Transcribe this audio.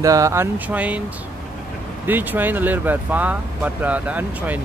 The untrained, the train a little bit far, but the untrained.